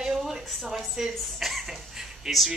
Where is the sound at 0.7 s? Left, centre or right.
Centre.